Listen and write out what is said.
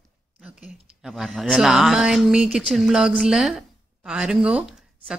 Okay. பாருங்க. So அம்மா and me kitchen பிளாக்ஸில் பாருங்கோ.